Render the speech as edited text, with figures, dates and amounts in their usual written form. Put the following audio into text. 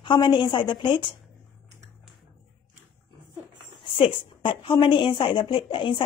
How many inside the plate? 6. 6. But how many inside the plate? Inside.